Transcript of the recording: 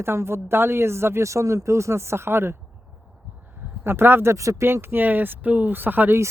Tam w oddali jest zawieszony pył z nad Sahary. Naprawdę przepięknie jest pył saharyjski.